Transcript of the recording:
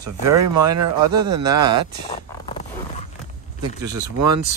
So very minor. Other than that, I think there's this one